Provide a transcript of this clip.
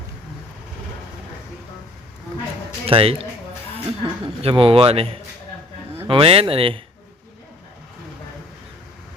ใส่ จมูกบ่นี่ บ่แม่นอันนี้